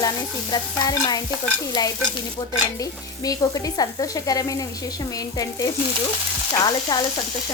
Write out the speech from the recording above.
అనేసి ప్రతిసారి మా ఇంటికి వచ్చి ఇలా అయితే తినిపోతారండి. మీకు ఒకటి సంతోషకరమైన విశేషం ఏంటంటే మీరు చాలా చాలా సంతోషం.